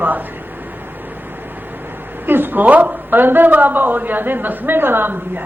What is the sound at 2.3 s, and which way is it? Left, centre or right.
A man's voice, right.